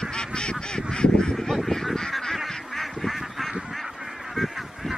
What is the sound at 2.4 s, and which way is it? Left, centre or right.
Duck, centre.